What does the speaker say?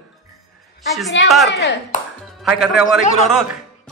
Și start! Hai că a treia oară e cu noroc!